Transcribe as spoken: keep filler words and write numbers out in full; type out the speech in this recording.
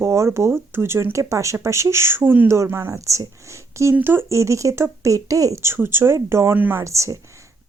বর বউ দুজনকে পাশাপাশি সুন্দর মানাচ্ছে, কিন্তু এদিকে তো পেটে ছুঁচোয় ডন মারছে।